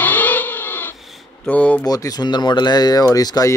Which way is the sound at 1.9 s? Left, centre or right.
Left.